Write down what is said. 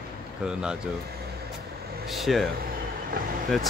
그런 아주 시예요. 네,